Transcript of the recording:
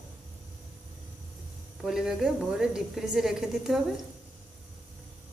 পলিব্যাগে ভরে ডিপ ফ্রিজে রেখে দিতে হবে।